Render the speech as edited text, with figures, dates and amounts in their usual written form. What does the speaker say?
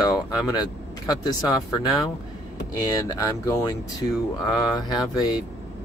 So I'm going to cut this off for now, and I'm going to have a